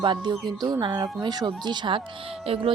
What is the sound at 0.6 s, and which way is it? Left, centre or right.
Speech, right.